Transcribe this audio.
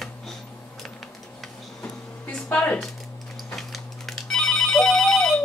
Bis bald!